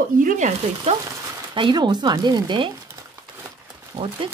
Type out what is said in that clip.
이름이 안 써있어? 나 이름 없으면 안 되는데. 어떡해.